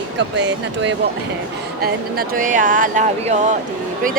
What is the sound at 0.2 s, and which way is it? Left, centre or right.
Speech, right.